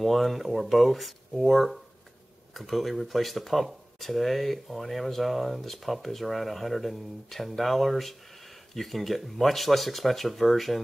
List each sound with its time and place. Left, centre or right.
0.0 s speech: centre